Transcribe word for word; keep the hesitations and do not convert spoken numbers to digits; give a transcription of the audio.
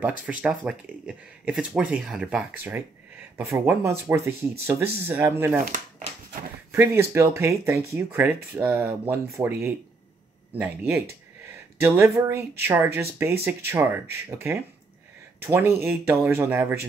Bucks for stuff, like if it's worth eight hundred bucks, right? But for one month's worth of heat. So this is, I'm gonna, previous bill paid, thank you, credit, uh, one forty-eight ninety-eight. Delivery charges, basic charge, okay? twenty-eight dollars on average.